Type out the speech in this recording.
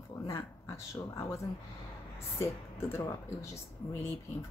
Not actual, I wasn't sick to throw up. It was just really painful.